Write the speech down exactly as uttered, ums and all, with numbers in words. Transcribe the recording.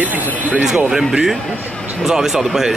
Fordi vi skal over en bru, og så har vi stadion på høyre.